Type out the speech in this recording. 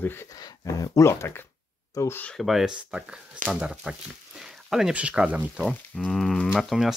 Ulotek. To już chyba jest tak standard taki. Ale nie przeszkadza mi to. Natomiast